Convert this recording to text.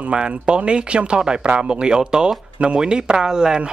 ន្មានប៉ុស្តិ៍នេះខ្ញុំថតដោយប្រើមុខងារ Auto និងមួយនេះប្រើ lens។